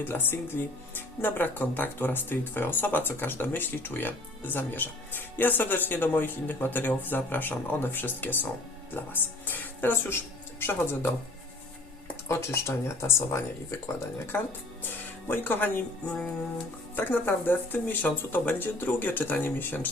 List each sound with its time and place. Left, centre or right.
0.0 s speech: left
9.5 s speech: left
12.3 s speech: left
15.3 s speech: left